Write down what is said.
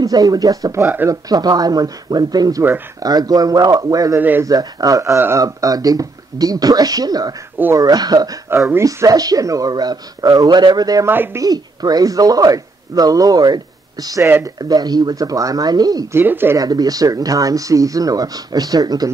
Say he would just supply when things are going well, whether there's a depression or a recession or whatever there might be. Praise the Lord. The Lord said that he would supply my needs. He didn't say it had to be a certain time, season, or a certain